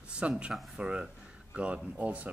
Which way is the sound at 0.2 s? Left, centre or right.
Centre.